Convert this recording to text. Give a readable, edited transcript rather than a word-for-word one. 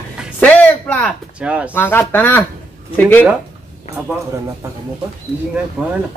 Sip lah. Jos. Mangkat tanah. Siki. Apa? Orang apa kamu apa? Ini nggak bala.